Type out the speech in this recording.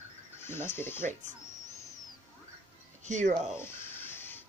You must be the great hero.